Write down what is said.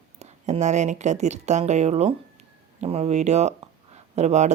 എന്നാലേ എനിക്കത് തിരുത്താൻ കഴിയുള്ളൂ. നമ്മൾ വീഡിയോ ഒരുപാട്.